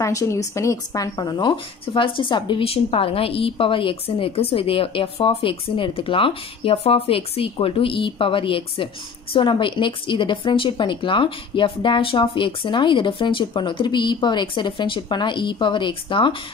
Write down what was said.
Expansion use பண்ணி expand பண்ணணும். So first subdivision பாருங்கள், இ பவர் எக்ஸ்ன்னு இருக்குது. ஸோ இதை எஃப் ஆஃப் எக்ஸ்ன்னு எடுத்துக்கலாம். F of x equal to e power x. So நம்ம நெக்ஸ்ட் இதை டிஃப்ரென்ஷியேட் பண்ணிக்கலாம். F dash of எக்ஸ்னா இதை டிஃப்ரென்ஷியேட் பண்ணணும். திருப்பி இ பவர் எக்ஸை டிஃப்ரென்ஷியேட் பண்ணால் e power X தான்.